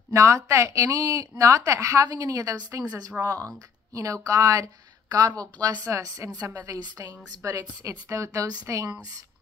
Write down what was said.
Not that having any of those things is wrong. You know, God will bless us in some of these things, but it's those things.